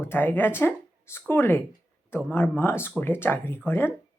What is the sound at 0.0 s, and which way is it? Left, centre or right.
Speech, left.